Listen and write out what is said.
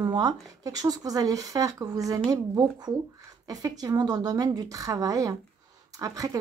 Mois, quelque chose que vous allez faire, que vous aimez beaucoup, effectivement dans le domaine du travail. Après,